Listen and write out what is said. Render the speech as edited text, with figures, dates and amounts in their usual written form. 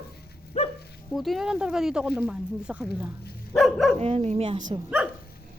Buti na lang talaga dito ako dumaan, hindi sa kabila. Ayan, may aso.